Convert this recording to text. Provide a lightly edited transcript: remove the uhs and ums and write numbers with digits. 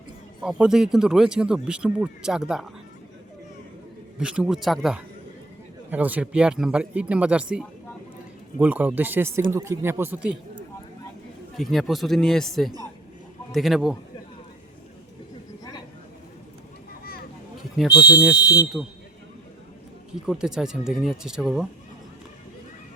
অপরদিকে কিন্তু রয়েছে কিন্তু বিষ্ণুপুর চাকদা, বিষ্ণুপুর চাকদা একাদশের player number 8 number jersey গোল করার উদ্দেশ্যে এসছে কিন্তু কিক নেওয়ার প্রস্তুতি, কিক নেওয়ার প্রস্তুতি নিয়ে এসছে, দেখে নেব। কিক নেওয়ার প্রস্তুতি নিয়ে এসছে কিন্তু কি করতে চাইছেন দেখে নেওয়ার চেষ্টা করবো।